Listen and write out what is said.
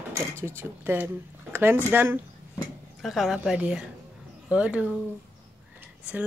Kayak cucu ten. Cleanse dan kakak apa dia? Waduh.